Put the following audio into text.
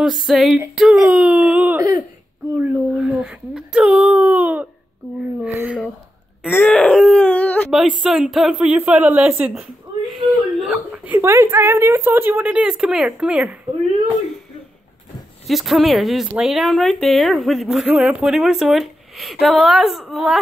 Say do. Gulolo. Do. Gulolo. My son, time for your final lesson. Wait, I haven't even told you what it is. Come here, come here. Just come here. Just lay down right there where I'm pointing my sword. Now the last.